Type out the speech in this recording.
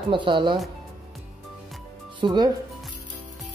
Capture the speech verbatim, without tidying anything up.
Masala, sugar.